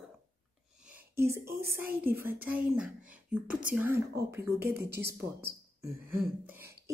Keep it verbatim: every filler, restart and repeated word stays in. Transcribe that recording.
Is inside the vagina. You put your hand up, you go get the G-spot. Mm-hmm.